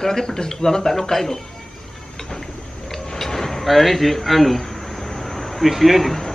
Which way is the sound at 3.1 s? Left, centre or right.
Centre.